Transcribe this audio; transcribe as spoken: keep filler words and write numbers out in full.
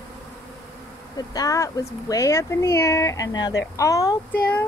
But that was way up in the air, and now they're all down.